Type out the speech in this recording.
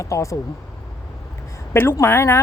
ต่อสูง เป็นลูกไม้นะ